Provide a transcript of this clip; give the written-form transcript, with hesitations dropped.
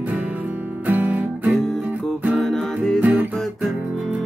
दिल को बना दे जो पतंग।